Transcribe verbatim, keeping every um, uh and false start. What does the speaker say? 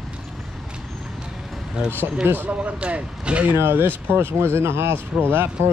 Uh, some- this, you know, this person was in the hospital, that person.